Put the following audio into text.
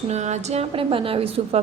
આજે આપણે બનાવીશું.